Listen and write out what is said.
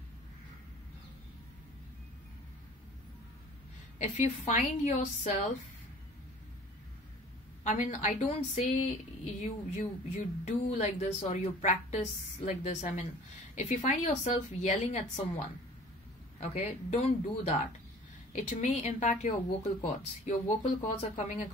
If you find yourself, I mean, I don't say you do like this or you practice like this. I mean, if you find yourself yelling at someone, okay, don't do that. It may impact your vocal cords. Your vocal cords are coming